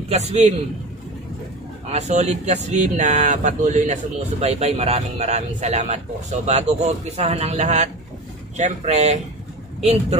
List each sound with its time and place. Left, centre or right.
0.1 s speech: right
1.9 s speech: right